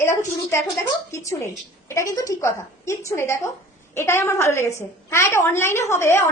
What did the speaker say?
এই দেখো চুল উঠতে এখন দেখো কিচ্ছু নেই, এটা কিন্তু ঠিক কথা, কিচ্ছু নেই। দেখো এটাই আমার ভালো লেগেছে। হ্যাঁ, এটা অনলাইনে হবে।